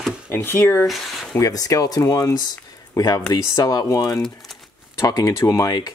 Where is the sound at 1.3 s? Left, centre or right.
Left.